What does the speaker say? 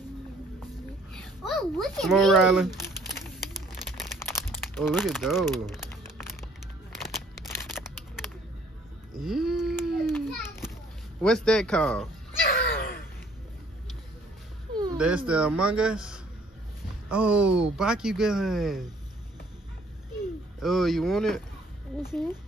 Oh, look at Come on, Rylan. Oh, look at those. Yeah. What's that called? That's the Among Us. Oh, Bakugan. Oh, you want it? Mm-hmm.